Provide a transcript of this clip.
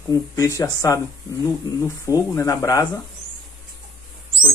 Com o peixe assado no fogo, né, na brasa. Foi.